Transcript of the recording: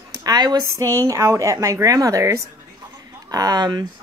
I was staying out at my grandmother's.